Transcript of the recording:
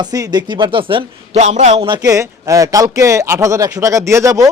আছি, দেখতেই পারতেছেন। তো আমরা ওনাকে কালকে ৮,১০০ টাকা দিয়ে যাব।